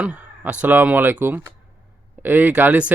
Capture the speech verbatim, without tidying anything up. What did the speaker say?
আসসালামু আলাইকুম। এই গাড়ি।